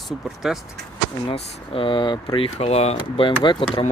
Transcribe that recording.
Супер тест. У нас приїхала BMW, котра